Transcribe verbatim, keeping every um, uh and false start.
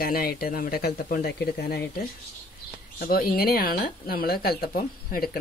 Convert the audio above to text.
ായിട്ട് നമ്മുടെ കൽത്തപ്പം ഉണ്ടാക്കിയെടുക്കാനായിട്ട്. അപ്പോൾ ഇങ്ങനെയാണ് നമ്മൾ കൽത്തപ്പം എടുക്കുന്നത്.